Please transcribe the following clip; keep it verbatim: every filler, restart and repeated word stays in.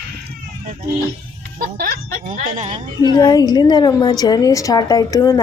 ಈಗ ಇಲ್ಲಿಂದ ನಮ್ಮ ಜರ್ನಿ ಸ್ಟಾರ್ಟ್ ಆಯಿತು.